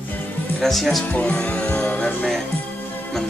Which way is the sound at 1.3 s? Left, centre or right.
Centre.